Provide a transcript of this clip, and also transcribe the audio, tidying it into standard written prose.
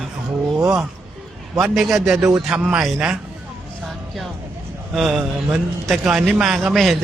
โอ้โห วัดนี้ก็จะดูทำใหม่นะ ศาลเจ้า เออเหมือนแต่ก่อนนี้มาก็ไม่เห็น